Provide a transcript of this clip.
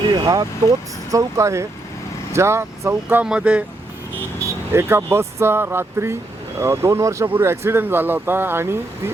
हा तोच चौक आहे ज्या चौकामध्ये एका बसचा रात्री 2 वर्षापूर्वी ॲक्सिडेंट झाला होता आणि ती.